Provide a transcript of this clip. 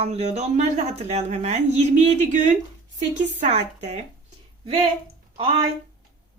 Tamamlıyordu. Onları da hatırlayalım hemen. 27 gün 8 saatte ve ay.